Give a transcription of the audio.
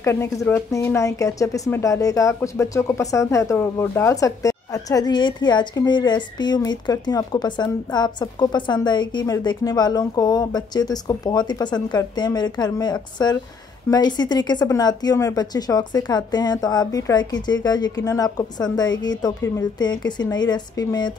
करने की ज़रूरत नहीं, ना ही केचप इसमें डालेगा। कुछ बच्चों को पसंद है तो वो डाल सकते हैं। अच्छा जी, ये थी आज की मेरी रेसिपी। उम्मीद करती हूँ आपको पसंद, आप सबको पसंद आएगी, मेरे देखने वालों को। बच्चे तो इसको बहुत ही पसंद करते हैं। मेरे घर में अक्सर मैं इसी तरीके से बनाती हूँ, मेरे बच्चे शौक़ से खाते हैं। तो आप भी ट्राई कीजिएगा, यकीनन आपको पसंद आएगी। तो फिर मिलते हैं किसी नई रेसिपी में। तो।